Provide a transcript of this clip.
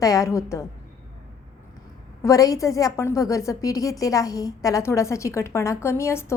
तयार होतं. वरईचं जे आपण भगरचं पीठ घेतलेलं आहे त्याला थोडासा चिकटपणा कमी असतो.